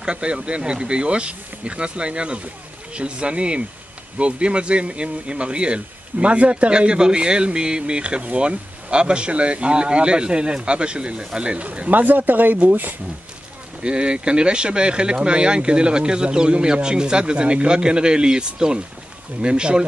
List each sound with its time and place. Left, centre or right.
0.0 s speech: right
6.3 s speech: right
6.7 s speech: right
11.9 s speech: right
13.8 s speech: right